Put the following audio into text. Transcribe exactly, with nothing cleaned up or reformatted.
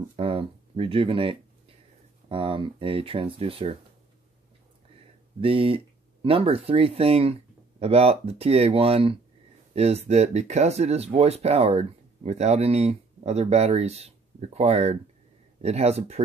Uh, rejuvenate um, a transducer. The number three thing about the T A one is that because it is voice powered without any other batteries required, it has a pretty